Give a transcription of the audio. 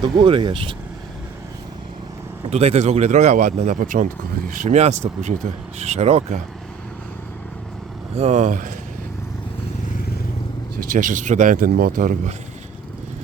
Do góry jeszcze. Tutaj to jest w ogóle droga ładna na początku. Jeszcze miasto, później to jeszcze szeroka. No. Się cieszę, sprzedałem ten motor, bo